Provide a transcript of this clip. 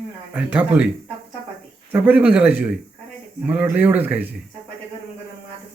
आणि थापळी. चपाती. चपाती पण करायची होय? करायची. मला वाटलं एवढंच खायची. चपात्या गरम गरम आता.